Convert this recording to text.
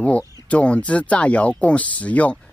物，种子榨油供食用。